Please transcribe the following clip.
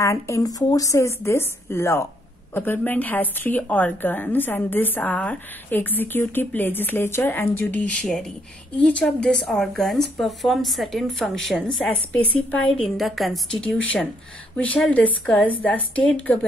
And enforces this law. Government has three organs, and these are executive, legislature and judiciary. Each of these organs performs certain functions as specified in the constitution. We shall discuss the state government.